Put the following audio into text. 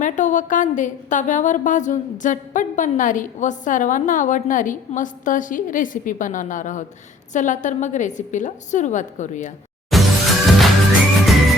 Tomato व कांदे तव्यावर भाजून झटपट बनणारी व सर्वांना आवडणारी मस्त अशी रेसिपी बनवणार आहोत. चला तर मग रेसिपीला सुरुवात करूया.